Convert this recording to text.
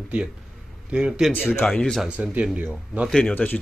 电，用电磁感应去产生电流，然后电流再去。